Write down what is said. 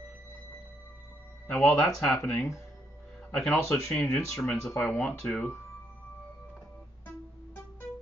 Now while that's happening, I can also change instruments if I want to.